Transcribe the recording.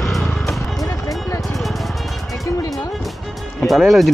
ஃப்ரண்ட்ல வச்சுக்கோங்க. வைக்க முடியுமா? தலையில் வச்சு.